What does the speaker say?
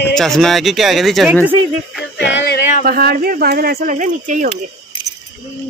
चश्मा है कि क्या है चश्मे? पहाड़ भी और बादल ऐसा लग रहा है नीचे ही होंगे।